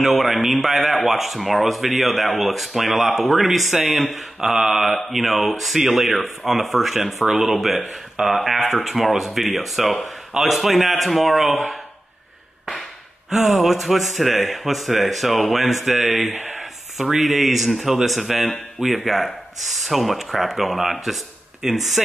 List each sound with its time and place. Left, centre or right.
0.0 s speech: centre
4.4 s mantra: centre
4.8 s speech: centre
8.2 s mantra: centre
8.8 s speech: centre
13.3 s speech: centre